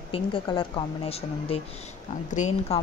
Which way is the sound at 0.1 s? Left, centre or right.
Left.